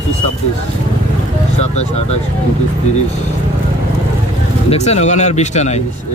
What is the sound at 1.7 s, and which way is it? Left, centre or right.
Speech, left.